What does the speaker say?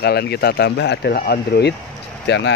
Bakalan kita tambah adalah Android, karena